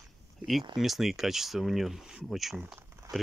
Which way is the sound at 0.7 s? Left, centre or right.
Centre.